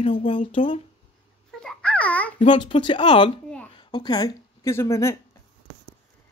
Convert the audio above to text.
Well done. Put it on? You want to put it on? Yeah. Okay, give us a minute.